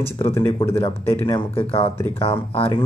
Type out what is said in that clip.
ചിത്രത്തിന്റെ കൂടുതൽ അപ്ഡേറ്റിനെ നമുക്ക് കാത്തിരിക്കാം. ആരെങ്കിലും